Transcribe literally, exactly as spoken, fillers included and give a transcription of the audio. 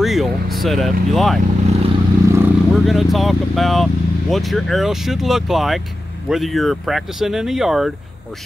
Reel setup you like. We're gonna talk about what your arrow should look like, whether you're practicing in the yard or